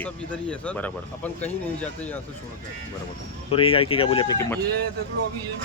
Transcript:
सब इधर ही है सर. अपन कहीं नहीं जाते यहाँ से छोड़कर. बरोबर. तो ये गाय की क्या बोली अपनी कीमत? ये देख लो, अभी ये.